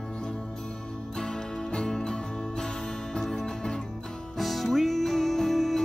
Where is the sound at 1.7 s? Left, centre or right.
Centre.